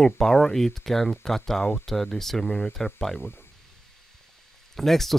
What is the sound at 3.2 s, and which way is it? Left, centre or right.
Speech, left.